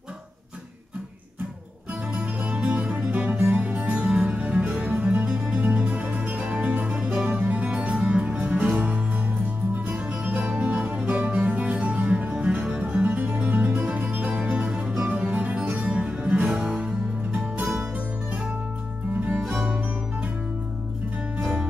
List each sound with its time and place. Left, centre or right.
2.1 s music: centre
7.2 s music: right
16.4 s music: centre
18.3 s music: right
21.4 s music: centre